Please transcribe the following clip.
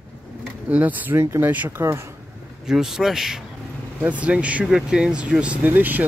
Let's drink Neeshakar juice fresh. Let's drink sugar canes juice, delicious.